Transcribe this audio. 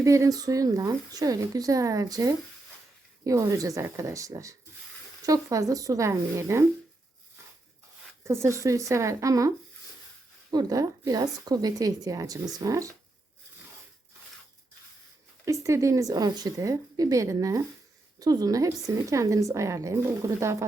Biberin suyundan şöyle güzelce yoğuracağız arkadaşlar. Çok fazla su vermeyelim. Kısır suyu sever ama burada biraz kuvvete ihtiyacımız var. İstediğiniz ölçüde biberini, tuzunu hepsini kendiniz ayarlayın. Bulguru daha fazla.